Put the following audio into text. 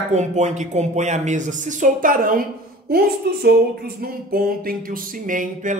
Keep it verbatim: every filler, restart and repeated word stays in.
Compõe, que compõe a mesa se soltarão uns dos outros num ponto em que o cimento é